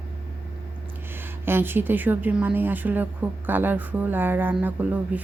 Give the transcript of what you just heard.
শীতের সবজি মানেই আসলে খুব কালারফুল, আর রান্না করলেও ভীষণ।